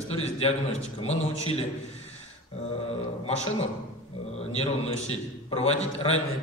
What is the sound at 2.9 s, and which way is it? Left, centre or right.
A man's voice, centre.